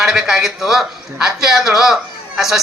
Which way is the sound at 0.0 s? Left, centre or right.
Centre.